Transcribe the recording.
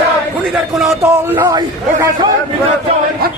খুনিদের কোনো দল নাই। প্রশাসন বিচার চাই।